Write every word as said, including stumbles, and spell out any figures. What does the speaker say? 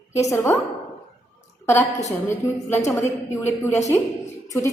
हे सर्व परागकेशर म्हणजे तुम्ही फुलांच्या मध्ये पिवळे पिवळे असे छोटे.